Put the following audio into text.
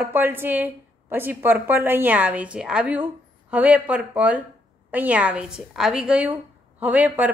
Purple છે, પછી purple અહીંયા આવે છે, આવ્યું. હવે પર્પલ અહીંયા આવે છે, આવી ગયું. હવે.